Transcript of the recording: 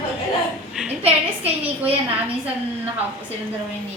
In fairness kay Nico yan ah. Minsan nakaupo silang dalawa ni.